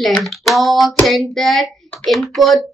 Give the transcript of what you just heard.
Box, enter, input.